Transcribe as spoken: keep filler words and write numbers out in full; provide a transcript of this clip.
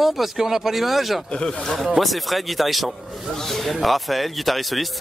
Parce qu'on n'a pas l'image. Moi c'est Fred, guitariste chant. Raphaël, guitariste soliste.